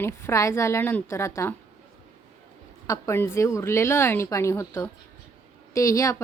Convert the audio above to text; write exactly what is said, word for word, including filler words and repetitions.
आणि फ्राय झाल्यानंतर आता आपण जे उरलेलं अळणी पाणी होतं तेही आपण.